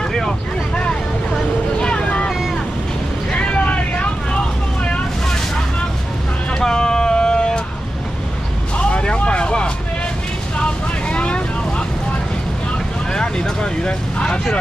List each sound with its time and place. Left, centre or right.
0.7 s vehicle: left
3.3 s vehicle: left
6.6 s vehicle: centre
8.7 s vehicle: left
11.1 s vehicle: left
13.1 s vehicle: left